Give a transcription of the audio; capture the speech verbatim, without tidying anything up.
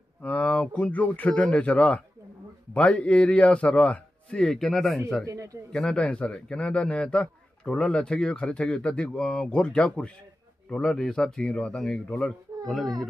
कुंजोक छोटन ने चरा by area सरा सी कनाडा इन सर कनाडा इन सर कनाडा ने ता डॉलर ला छगी खरे छगी ता दी गोर क्या कुर्श डॉलर हिसाब छिन रो ता ngai dollar dollar.